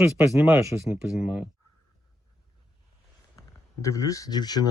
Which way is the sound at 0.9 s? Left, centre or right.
Centre.